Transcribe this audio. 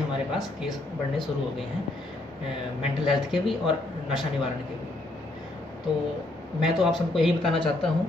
हमारे पास केस बढ़ने शुरू हो गए हैं, मेंटल हेल्थ के भी और नशा निवारण के भी। तो मैं तो आप सबको यही बताना चाहता हूँ।